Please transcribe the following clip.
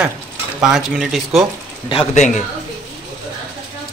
5 minute इसको ढक देंगे।